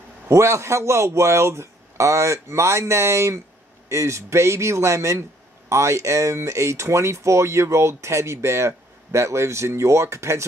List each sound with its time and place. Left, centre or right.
0.3 s speech: right